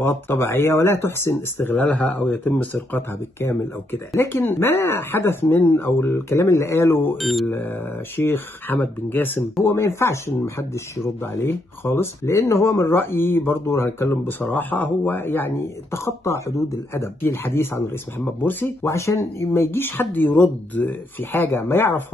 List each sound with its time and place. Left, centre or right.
0.0 s speech: left
1.8 s speech: centre; by 7.2 s left
7.2 s speech: centre
7.4 s speech: left
16.0 s speech: left
18.9 s speech: left